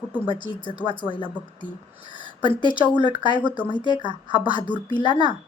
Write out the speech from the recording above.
कुटुंबाची इज्जत वाचवायला बघती. पण त्याच्या उलट काय होतं माहिती आहे का? हा बहादूर पिला ना.